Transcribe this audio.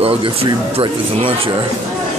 I'll get free breakfast and lunch here.